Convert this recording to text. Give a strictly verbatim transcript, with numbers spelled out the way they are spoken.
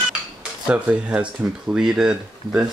Sophie has completed this.